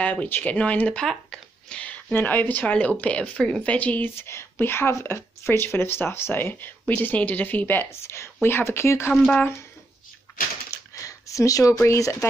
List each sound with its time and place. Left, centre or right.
0.0 s speech: left
0.9 s speech: centre
2.1 s speech: left
4.1 s speech: left
8.0 s speech: left
11.0 s a sound: left
11.9 s speech: left